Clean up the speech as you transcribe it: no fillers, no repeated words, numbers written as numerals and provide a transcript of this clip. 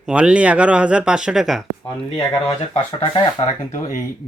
Only 11,500 টাকা। Only 11,500 টাকায় আপনারা কিন্তু এই।